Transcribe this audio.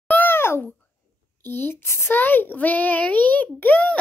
Wow! It's very good.